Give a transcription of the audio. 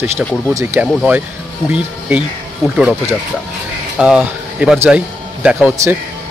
চেষ্টা করব যে কেমন হয় পুরীর এই উল্টো রথযাত্রা। এবার যাই, দেখা হচ্ছে।